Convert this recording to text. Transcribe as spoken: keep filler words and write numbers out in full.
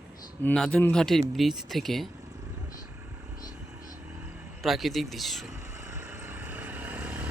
নাদনঘাটের bridge থেকে প্রাকৃতিক দৃশ্য।